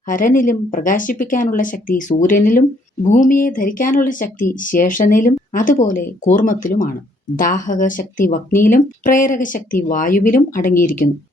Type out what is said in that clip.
ഹരനിലും പ്രകാശിപ്പിക്കാനുള്ള ശക്തി സൂര്യനിലും ഭൂമിയെ ധരിക്കാനുള്ള ശക്തി ശേഷനിലും അതുപോലെ കൂർമ്മത്തിലുമാണ്. ദാഹക ശക്തി വഗ്നിയിലും പ്രേരക ശക്തി വായുവിലും അടങ്ങിയിരിക്കുന്നു.